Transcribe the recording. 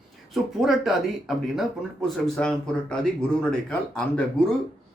So பூரட்டாதி அப்படின்னா புனர்பூச விசாகம் பூரட்டாதி குருவனுடைய கால். அந்த குரு